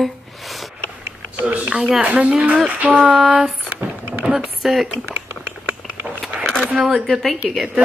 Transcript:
I got my new lip gloss, lipstick. Doesn't it look good? Thank you, Gabe.